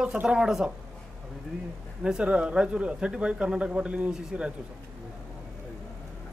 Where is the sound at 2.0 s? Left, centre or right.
Centre.